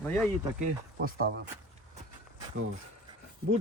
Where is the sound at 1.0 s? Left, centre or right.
Right.